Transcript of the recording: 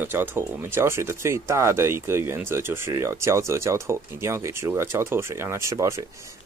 有浇透。我们浇水的最大的一个原则就是要浇则浇透，一定要给植物要浇透水，让它吃饱水。